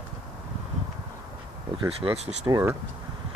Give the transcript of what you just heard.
Okay, so that's the store.